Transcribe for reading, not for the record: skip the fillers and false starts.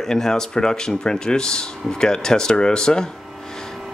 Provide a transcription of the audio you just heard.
In-house production printers. We've got Testarossa.